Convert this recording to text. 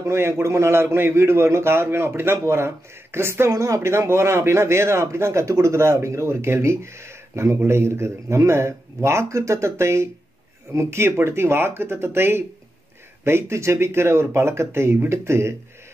இருக்கணும், என் குடும்பம் நல்லா இருக்கணும், என் வீடு வரணும், கார் வேணும், அப்படி தான் போகிறான். கிறிஸ்தவனும் அப்படி தான் போகிறான் அப்படின்னா வேதம் அப்படி தான் கற்றுக் கொடுக்குதா அப்படிங்கிற ஒரு கேள்வி நமக்குள்ளே இருக்குது. நம்ம வாக்குத்தத்தத்தை முக்கியப்படுத்தி வாக்குத்தத்தத்தை வைத்து ஜெபிக்கிற ஒரு பழக்கத்தை விடுத்து